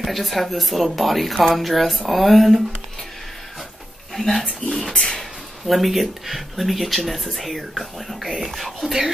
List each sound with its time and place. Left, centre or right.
0.0 s speech: centre
4.1 s speech: centre
4.7 s speech: left
5.7 s speech: centre